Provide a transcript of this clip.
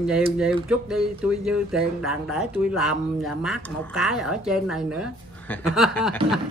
Nhiều nhiều chút đi, tôi dư tiền đàn để tôi làm nhà mát một cái ở trên này nữa.